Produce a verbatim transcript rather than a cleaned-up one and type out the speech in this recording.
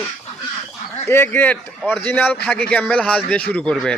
A grade original Khaki Campbell হাঁস দিয়ে শুরু করবেন।